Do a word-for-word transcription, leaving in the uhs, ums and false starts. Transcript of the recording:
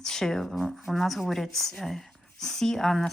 Чи у нас говорять C, а.